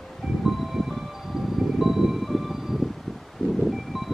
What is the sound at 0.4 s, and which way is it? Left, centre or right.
Music, centre.